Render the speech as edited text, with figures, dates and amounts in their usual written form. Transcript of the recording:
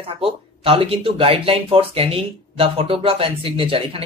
থাকো তাহলে কিন্তু guideline for scanning the photograph and signature, এখানে।